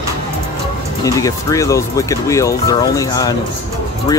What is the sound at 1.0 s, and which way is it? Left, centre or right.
Speech, centre.